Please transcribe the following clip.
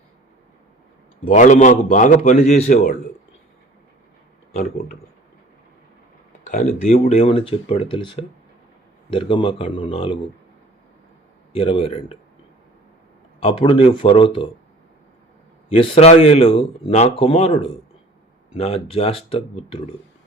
వాళ్ళు మాకు బాగా పనిచేసేవాళ్ళు అనుకుంటున్నారు. కానీ దేవుడు ఏమని చెప్పాడో తెలుసా? నిర్గమకాండం 4:22. అప్పుడు నీవు ఫరోతో, ఇశ్రాయేలు నా కుమారుడు, నా జ్యేష్ఠపుత్రుడు.